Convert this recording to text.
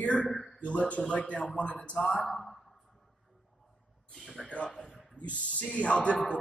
Here, you let your leg down one at a time. Come back up. You see how difficult.